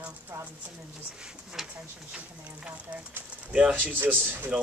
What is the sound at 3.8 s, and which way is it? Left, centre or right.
Speech, right.